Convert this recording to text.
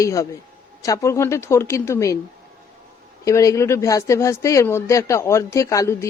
হবে। চাপড় ঘন্টে থোড় কিন্তু মেন। এবার এগুলো একটু ভাজতে ভাজতে এর মধ্যে একটা অর্ধেক আলু দিয়ে।